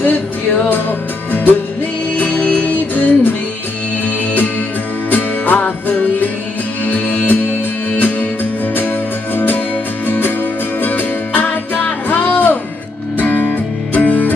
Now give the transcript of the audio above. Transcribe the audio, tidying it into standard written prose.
If you believe in me, I believe. I got home.